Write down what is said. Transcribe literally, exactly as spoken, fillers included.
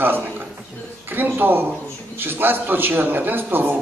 Гасника. Крім того, шістнадцятого червня дві тисячі одинадцятого року.